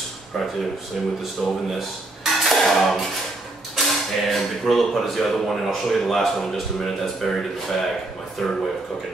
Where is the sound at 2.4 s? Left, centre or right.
Centre.